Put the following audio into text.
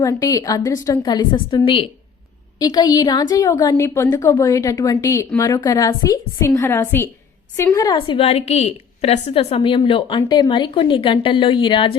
అదృష్టం కలిసొస్తుంది. ఇక ఈ రాజయోగాన్ని పొందుకోబోయేటటువంటి మరొక రాశి సింహరాశి. సింహరాశి వారికి ప్రస్తుత సమయంలో అంటే మరికొన్ని గంటల్లో ఈ రాజ